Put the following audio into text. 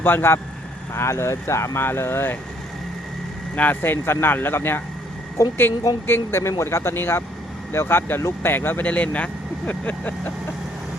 บอลครับ มาเลยจ๋ามาเลย หน้าเส้นสนั่นแล้วตอนเนี้ย กงเก่งกงเก่งเต็มไปหมดครับตอนนี้ครับเร็วครับเดี๋ยวลูกแตกแล้วไม่ได้เล่นนะ